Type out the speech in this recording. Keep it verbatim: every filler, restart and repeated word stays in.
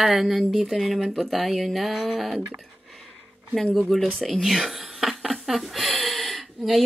Nandito na naman po tayo nag nanggugulo sa inyo. Ngayon,